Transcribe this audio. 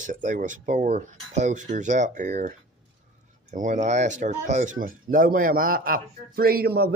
That there was 4 posters out here, and when I asked our postman, no ma'am, I freedom of